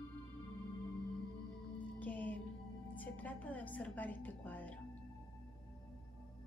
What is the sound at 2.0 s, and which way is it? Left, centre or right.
Music, centre.